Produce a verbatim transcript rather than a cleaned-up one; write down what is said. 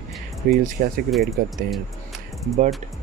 Reels कैसे create करते हैं, बट।